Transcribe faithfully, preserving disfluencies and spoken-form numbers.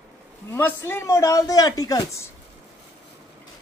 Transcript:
Muslin modal they articles.